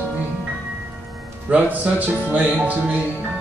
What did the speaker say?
To me, brought such a flame to me.